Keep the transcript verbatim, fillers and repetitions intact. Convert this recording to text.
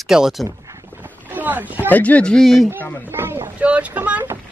Skeleton. George. Hey, Georgie. George, come on.